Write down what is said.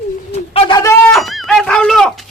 ઓ દાદા, એ થાવલો.